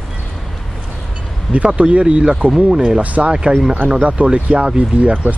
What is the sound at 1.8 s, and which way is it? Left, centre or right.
Speech, right.